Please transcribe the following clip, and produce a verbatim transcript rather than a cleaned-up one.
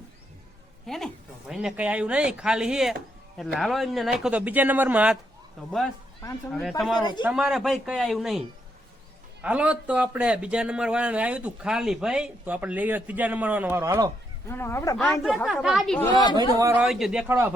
હે ને? તો ભાઈને કઈ આવ્યું નહીં, ખાલી હે. એટલે હાલો, એમને નાખ્યો તો બીજા નંબરમાં હાથ. તો બસ. પાંચસો. હવે તમારું તમારે ભાઈ કઈ આવ્યું નહીં. હાલો, તો આપણે બીજા નંબર વાળાને આવ્યું હતું ખાલી ભાઈ, તો આપણે લઈ ત્રીજા નંબર વાળો વારો. હાલો. આપણે બાંધો. જો આ ભાઈનો વારો આવી ગયો, દેખાડો.